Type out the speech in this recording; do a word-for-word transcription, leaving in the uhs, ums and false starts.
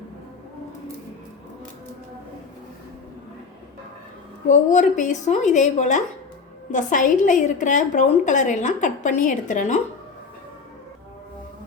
ஒவ்வொரு பீஸும் இதே போல் இந்த சைடில் இருக்கிற ப்ரௌன் கலர் எல்லாம் கட் பண்ணி எடுத்துடணும்.